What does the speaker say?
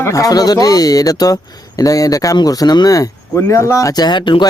আসলে তো এটা তো এটা কাম করছেন আপনি। আচ্ছা হ্যাঁ।